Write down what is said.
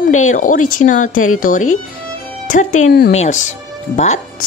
Their original territory 13 miles, but